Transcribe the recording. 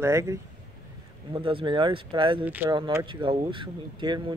Alegre, uma das melhores praias do litoral norte gaúcho em termos